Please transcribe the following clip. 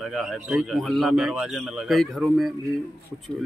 लगा है, कई मोहल्ला में, कई घरों में भी कुछ।